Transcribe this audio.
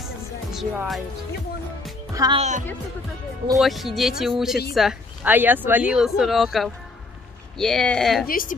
Сжигают. Ха! Лохи, дети учатся, а я свалила с уроков. Yeah.